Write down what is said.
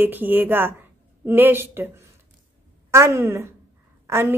देखिएगा। नेक्स्ट अन्न, अन्न।